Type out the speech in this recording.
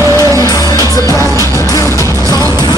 C'est pas.